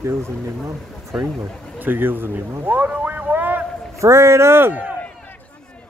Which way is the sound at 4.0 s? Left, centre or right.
Right.